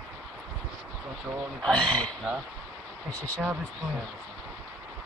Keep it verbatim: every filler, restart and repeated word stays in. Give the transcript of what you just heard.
So, so, ito na. Ese Shabbos.